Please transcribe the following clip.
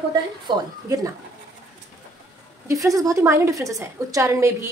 होता है फॉल, गिरना। डिफरेंसेस बहुत ही माइनर डिफरेंसेस है उच्चारण में भी।